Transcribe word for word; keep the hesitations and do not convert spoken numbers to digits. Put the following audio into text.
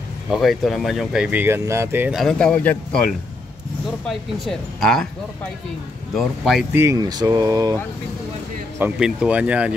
Okay, ito naman yung kaibigan natin. Anong tawag dyan, Tol? Door piping, sir. Ha? Door piping. Door fighting. So, Pang pintuan, sir. Pangpintuan yan.